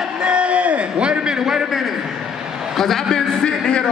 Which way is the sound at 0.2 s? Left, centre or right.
Right.